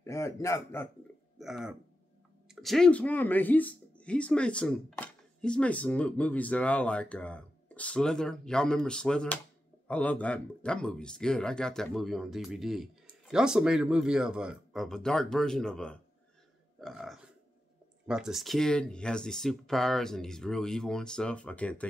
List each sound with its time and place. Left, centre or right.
0.0 s a man's voice: centre
1.4 s speech: centre